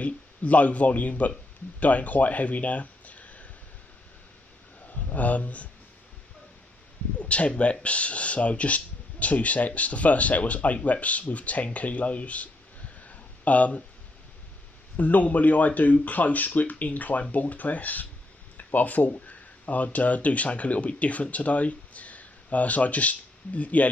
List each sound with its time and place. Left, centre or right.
0.0 s speech: left
4.8 s speech: left
7.2 s speech: left
13.0 s a sound: left
15.0 s speech: left